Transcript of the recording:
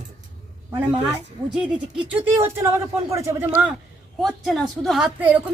মানে মা বুঝিয়ে দিচ্ছে, কিছুতেই হচ্ছে না। আমাকে ফোন করেছে, বলছে মা হচ্ছে না, শুধু হাতটা এরকম।